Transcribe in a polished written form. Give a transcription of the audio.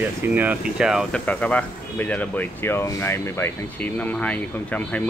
Xin kính chào tất cả các bác. Bây giờ là buổi chiều ngày 17 tháng 9 năm 2020.